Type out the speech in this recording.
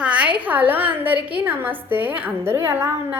Hi hello అందరికీ నమస్తే. అందరూ ఎలా ఉన్నారు?